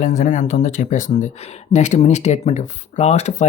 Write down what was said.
అనేది ఎంత ఉందో చెప్పేస్తుంది. Next mini statement last 5.